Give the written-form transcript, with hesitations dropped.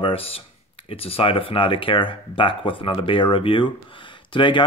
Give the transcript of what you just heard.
It's a Cider Fanatic here, back with another beer review. Today, guys,